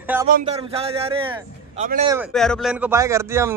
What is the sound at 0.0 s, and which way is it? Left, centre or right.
Speech, centre.